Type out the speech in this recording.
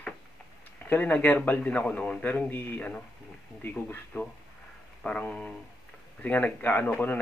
Actually, nag-herbal din ako noon, pero hindi ko gusto. Parang, kasi nga nag-ano ko noon,